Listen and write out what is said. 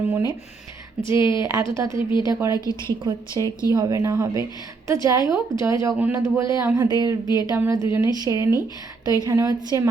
মনে যে এত তাড়াতাড়ি বিয়েটা করা কি ঠিক হচ্ছে, কি হবে না হবে। তো যাই হোক, জয় জগন্নাথ বলে আমাদের বিয়েটা আমরা দুজনে সেরে নিই। তো এখানে হচ্ছে।